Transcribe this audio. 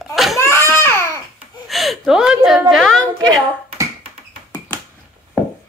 どうちゃん、じゃんけん。